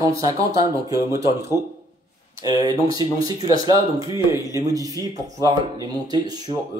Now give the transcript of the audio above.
50-50, hein, donc moteur nitro. Et donc ces culasses là, donc lui il les modifie pour pouvoir les monter sur